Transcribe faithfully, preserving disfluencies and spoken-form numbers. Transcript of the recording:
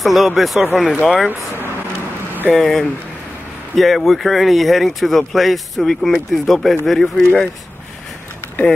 A little bit sore from his arms, and yeah, we're currently heading to the place so we can make this dope ass video for you guys. And